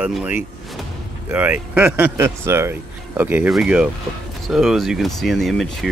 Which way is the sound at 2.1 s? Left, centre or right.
Right.